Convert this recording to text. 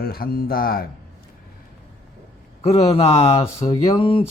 한다. 그러나 서경.